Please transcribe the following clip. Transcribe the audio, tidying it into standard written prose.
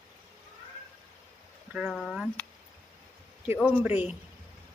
Brown di ombre.